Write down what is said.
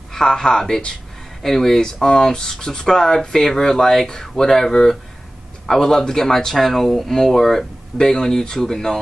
Ha ha, bitch. Anyways, subscribe, favorite, like, whatever. I would love to get my channel more big on YouTube and known.